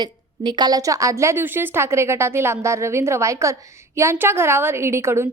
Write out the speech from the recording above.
निकालाच्या आदल्या दिवशीच ठाकरे गटातील आमदार रवींद्र वायकर यांच्या घरावर ईडीकडून.